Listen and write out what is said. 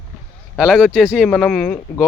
అలాగే వచ్చేసి మనం.